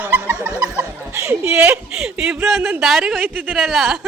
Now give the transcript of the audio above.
ಏ, ಇಬ್ರು ಒಂದೊಂದ್ ದಾರಿಗೆ ಹೋಯ್ತಿದ್ದೀರಲ್ಲ.